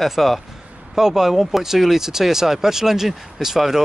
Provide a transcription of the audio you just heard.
FR. Powered by a 1.2 litre TSI petrol engine, this 5-door